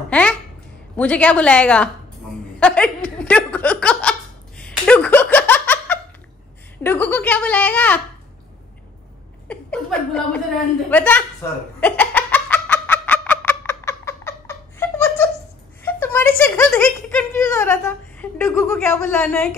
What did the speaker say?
हैं? मुझे क्या बुलाएगा? मम्मी। डुगू को क्या बुलाएगा? कुछ मत बुला मुझे, रहने दे। बता। सर। तुम्हारी शक्ल देख के कंफ्यूज हो रहा था डुगू को क्या बुलाना है।